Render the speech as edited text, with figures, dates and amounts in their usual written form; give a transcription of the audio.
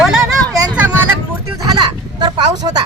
बोला ना, यांचा मालक मृत्यू झाला तर पाऊस होता.